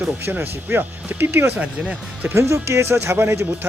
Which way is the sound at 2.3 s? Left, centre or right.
Right.